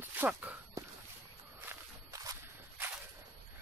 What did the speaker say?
Truck.